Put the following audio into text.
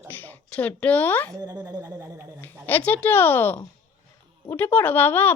ছোট, এ ছোট, উঠে পড়ো বাবা।